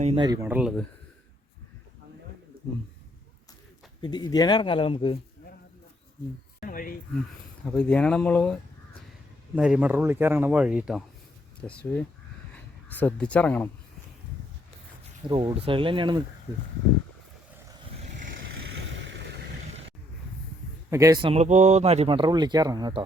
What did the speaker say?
ഈ നരിമട ഉള്ളത്. ഇത് തന്നെ ഇറങ്ങാലോ നമുക്ക്. അപ്പോൾ ഇത് തന്നെയാണ് നമ്മൾ നരിമട ഉള്ളിലേക്ക് ഇറങ്ങണ വഴി കേട്ടോ. ജസ്റ്റ് ശ്രദ്ധിച്ചിറങ്ങണം. റോഡ് സൈഡിൽ തന്നെയാണ് നിൽക്കുന്നത്. ഗൈസ്, നമ്മളിപ്പോൾ നരിമട ഉള്ളിലേക്ക് ഇറങ്ങണം കേട്ടോ.